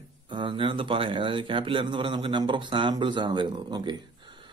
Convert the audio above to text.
ഞാനെന്ത് പറയാം, അതായത് ക്യാപിറ്റൽ എൻ എന്ന് പറയുന്നത് നമുക്ക് number of samples ആണ് വരുന്നത്. ഓക്കെ.